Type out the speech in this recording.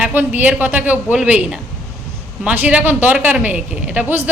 এখন বিয়ের কথা কেউ বলবেই না। মাসির এখন দরকার মেয়েকে, এটা বুঝতে।